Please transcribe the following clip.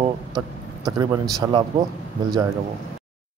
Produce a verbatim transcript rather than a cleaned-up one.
तक तकरीबन इंशाल्लाह आपको मिल जाएगा वो।